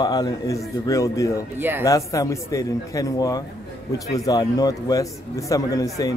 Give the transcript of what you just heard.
Island is the real deal. Yes. Last time we stayed in Kendwa, which was northwest. This time we're going to stay in